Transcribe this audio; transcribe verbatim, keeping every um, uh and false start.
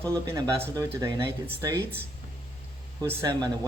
Philippine Ambassador to the United States, Jose Manuel.